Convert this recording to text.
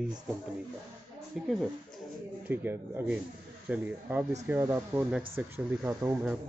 Company का। ठीक है सर, ठीक है। अगेन चलिए अब इसके बाद आपको नेक्स्ट सेक्शन दिखाता हूँ मैं आपको।